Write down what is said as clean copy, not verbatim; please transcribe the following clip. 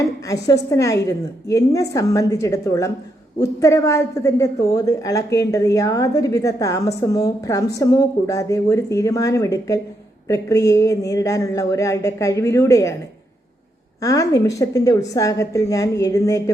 അസ്വസ്ഥനായിരുന്നു. എന്നെ സംബന്ധിച്ചിടത്തോളം ഉത്തരവാദിത്തത്തിന്റെ തോത് അളക്കേണ്ടത് യാതൊരുവിധ താമസമോ ഭ്രംശമോ കൂടാതെ ഒരു തീരുമാനമെടുക്കൽ പ്രക്രിയയെ നേരിടാനുള്ള ഒരാളുടെ കഴിവിലൂടെയാണ്. ആ നിമിഷത്തിന്റെ ഉത്സാഹത്തിൽ ഞാൻ എഴുന്നേറ്റ്.